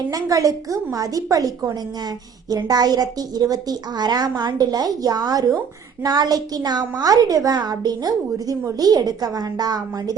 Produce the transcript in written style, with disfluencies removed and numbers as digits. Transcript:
எண்ணங்களுக்கு மதிப்பளிக்கணுங்க. 2026ஆம் ஆண்டுல யாரும் நாளைக்கு நான் மாறிடுவேன் அப்படின்னு உறுதிமொழி எடுக்க வேண்டாம். மனித